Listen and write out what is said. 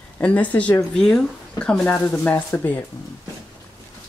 And this is your view coming out of the master bedroom.